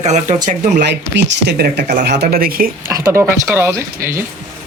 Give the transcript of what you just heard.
কালারটা হচ্ছে একদম লাইট পিচ টাইপের একটা কালার। হাতাটা দেখি, হাতাটাও কাজ করা হবে, এই যে।